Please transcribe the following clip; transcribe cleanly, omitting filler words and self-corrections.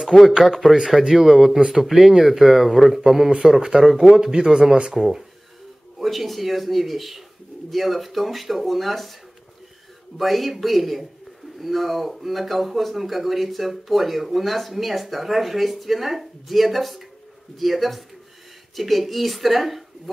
Москвой, как происходило вот наступление, это вроде, по-моему, 42-й год, битва за Москву. Очень серьезная вещь. Дело в том, что у нас бои были, но на колхозном, как говорится, поле. У нас место Рожественно, Дедовск, теперь Истра.